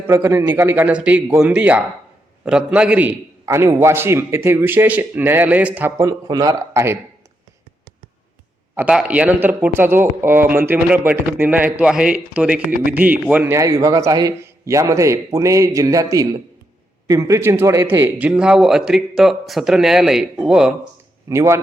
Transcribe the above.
प्रकरणे निकाली काढण्यासाठी गोंदिया, रत्नागिरी आणि वाशिम येथे विशेष न्यायालये स्थापन होणार आहेत. आता यानंतर पुढचा जो मंत्रिमंडळ बैठकीत निर्णय आहे तो देखील विधी व न्याय विभागाचा आहे. यामध्ये पुणे जिल्ह्यातील पिंपरी चिंचवड येथे जिल्हा व अतिरिक्त सत्र न्यायालय व निवान.